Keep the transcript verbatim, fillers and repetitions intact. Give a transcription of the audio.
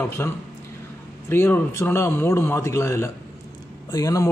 Option. Rear ஆப்ஷனோட mode மாற்றிக்கலாம். இதில் அது என்ன மோடு?